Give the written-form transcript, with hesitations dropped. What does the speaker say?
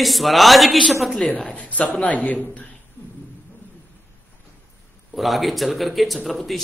स्वराज की शपथ ले रहा है। सपना ये होता है। और आगे चल करके छत्रपति